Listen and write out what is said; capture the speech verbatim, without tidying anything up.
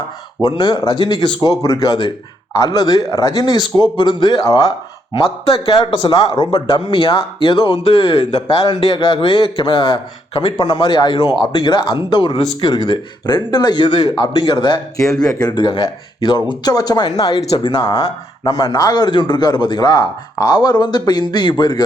ஒன்று ரஜினிக்கு ஸ்கோப் இருக்காது, அல்லது ரஜினிக்கு ஸ்கோப் இருந்து மற்ற கேரக்டர்ஸ் எல்லாம் ரொம்ப டம்மியாக ஏதோ வந்து இந்த பேன் இண்டியாக்காகவே கமிட் பண்ண மாதிரி ஆயிரும் அப்படிங்கிற அந்த ஒரு ரிஸ்க் இருக்குது. ரெண்டில் எது அப்படிங்கிறத கேள்வியாக கேட்டுருக்காங்க. இதோட உச்சபட்சமாக என்ன ஆயிடுச்சு அப்படின்னா, நம்ம நாகார்ஜுன் இருக்காரு பார்த்தீங்களா, அவர் வந்து இப்போ இந்திக்கு போயிருக்காரு.